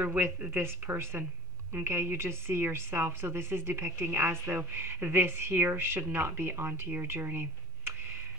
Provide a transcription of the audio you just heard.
With this person. Okay, you just see yourself. So this is depicting as though this here should not be onto your journey.